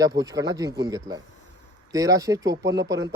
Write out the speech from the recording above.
भोजकडनं जिंकून घेतला आहे. 1354पर्यंत.